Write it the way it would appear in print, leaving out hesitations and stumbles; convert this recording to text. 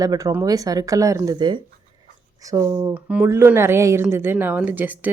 But ரொம்பவே சறுக்கலாக இருந்தது. So முள்ளும் நிறையா இருந்தது. நான் வந்து ஜஸ்ட்டு.